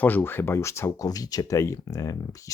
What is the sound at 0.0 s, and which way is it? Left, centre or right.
Speech, left.